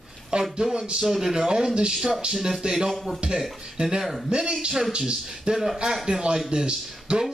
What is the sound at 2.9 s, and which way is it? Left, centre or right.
Speech, centre.